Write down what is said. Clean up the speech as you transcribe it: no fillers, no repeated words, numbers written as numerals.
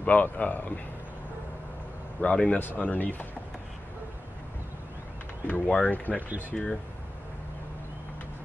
About routing this underneath your wiring connectors here.